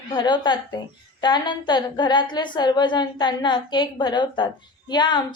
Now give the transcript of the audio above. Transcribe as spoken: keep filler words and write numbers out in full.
भरवतात ते. त्यानंतर घरातले सर्वजण त्यांना केक भरवतात. या आमच्या.